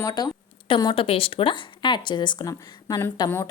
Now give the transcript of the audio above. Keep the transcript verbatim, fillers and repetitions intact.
Tomato tomato paste కూడా add చేసేసుకున్నాం మనం. టమోటా.